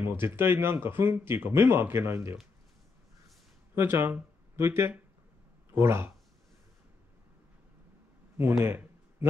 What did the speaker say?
もう絶対なんか、ふんっていうか目も開けないんだよ。そらちゃん、どいて。ほら。もうね、